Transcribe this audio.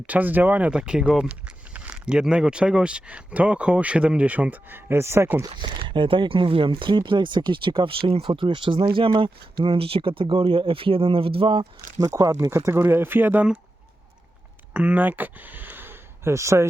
Czas działania takiego jednego czegoś to około 70 sekund. Tak jak mówiłem, triplex, jakieś ciekawsze info tu jeszcze znajdziemy. Znajdziecie kategorię F1, F2, dokładnie kategoria F1, NEC 6.